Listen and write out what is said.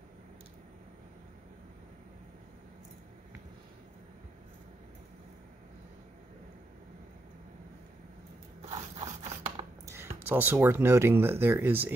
It's also worth noting that there is